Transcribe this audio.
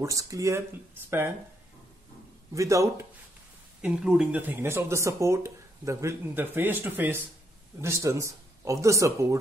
Clear span without including the thickness of the support, the face-to-face distance of the support.